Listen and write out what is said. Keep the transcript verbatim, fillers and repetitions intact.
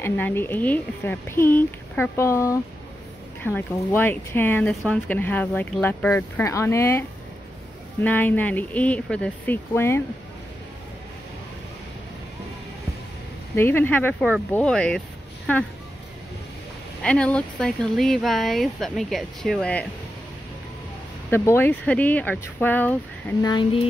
And ninety-eight. It's a pink, purple, kind of like a white tan. This one's gonna have like leopard print on it. nine ninety-eight for the sequin. They even have it for boys. Huh. And it looks like a Levi's. Let me get to it. The boys hoodie are twelve ninety.